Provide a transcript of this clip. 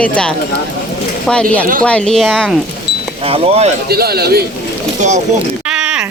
จ้ะ ควายเลี้ยงควายเลี้ยง 500 700เลยพี่ ตัวคุ้ม ค่ะ